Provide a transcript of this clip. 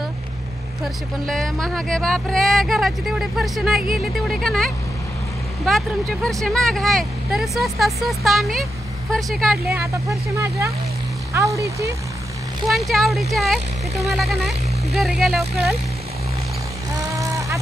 फरशी पण लय महाग आहे बापरे. घराची तेवढी फरशी नाही गेली तेवढी का नाही, बाथरूमची फरशी महाग आहे, तरी स्वस्तात स्वस्त आम्ही फरशी काढले. आता फरशी माझ्या आवडीची, कोणच्या आवडीची आहे ते तुम्हाला का नाही घरी गेल्यावर कळल.